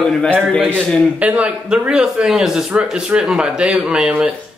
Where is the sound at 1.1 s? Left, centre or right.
Right.